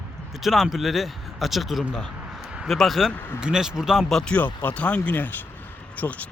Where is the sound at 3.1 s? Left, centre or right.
Left.